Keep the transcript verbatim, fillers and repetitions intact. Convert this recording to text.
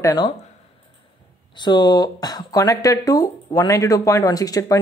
So connected to one ninety-two point one sixty-eight point.